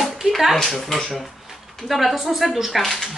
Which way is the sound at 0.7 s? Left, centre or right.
Centre.